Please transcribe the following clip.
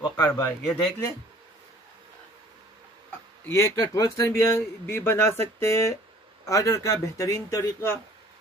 वक़ार भाई, ये देख लें, ये कटवर्क भी बना सकते हैं। ऑर्डर का बेहतरीन तरीका।